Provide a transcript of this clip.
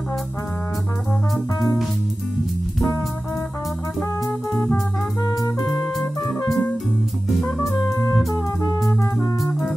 (no speech)